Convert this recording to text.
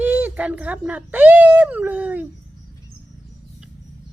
กันครับนะเต็มเลย